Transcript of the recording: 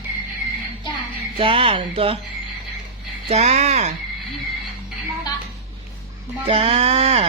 จ้า จ้า นั่นตัว จ้า จ้า